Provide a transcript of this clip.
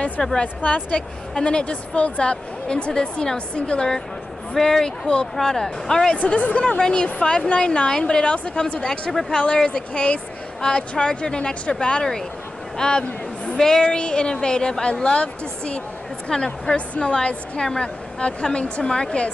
Nice rubberized plastic, and then it just folds up into this, you know, singular, very cool product. All right, so this is gonna run you $599, but it also comes with extra propellers, a case, a charger, and an extra battery. Very innovative. I love to see this kind of personalized camera coming to market.